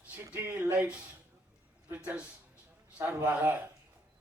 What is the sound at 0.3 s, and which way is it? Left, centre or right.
Speech, right.